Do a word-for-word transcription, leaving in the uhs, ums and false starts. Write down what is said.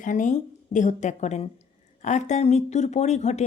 এখানেই দেহত্যাগ করেন। আর তার মৃত্যুর পরই ঘটে।